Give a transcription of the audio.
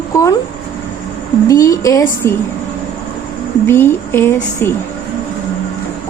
কোণ BAC, BAC.